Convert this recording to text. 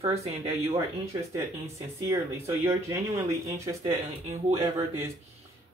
Person that you are interested in sincerely. So you're genuinely interested in whoever this